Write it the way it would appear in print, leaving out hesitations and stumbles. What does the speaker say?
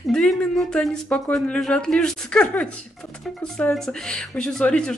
2 минуты они спокойно лежат, лижутся, короче, потом кусаются. В общем, смотрите,